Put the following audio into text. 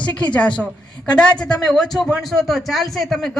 શીખી જશો. કદાચ તમે ઓછું ભણશો તો ચાલશે, તમે.